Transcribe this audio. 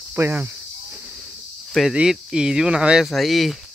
Puedan pedir y de una vez ahí.